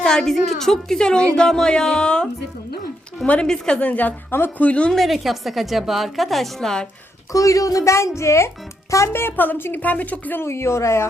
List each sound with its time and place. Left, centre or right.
0.0 s a woman's voice: centre
3.2 s a woman's voice: centre
4.9 s a woman's voice: centre
7.3 s a woman's voice: left
9.3 s a woman's voice: left
10.4 s speech: left